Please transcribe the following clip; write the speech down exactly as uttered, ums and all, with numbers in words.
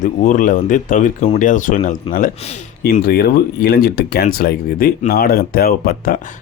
ஊரில் வந்து தவிர்க்க முடியாத சூழ்நிலத்தினால இன்று இரவு இளஞ்சிட்டு கேன்சல் ஆகிறது. நாடகம் தேவை பார்த்தா.